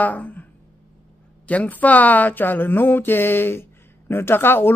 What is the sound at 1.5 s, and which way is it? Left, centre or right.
Speech, left.